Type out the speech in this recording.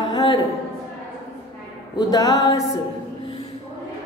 बाहर, उदास।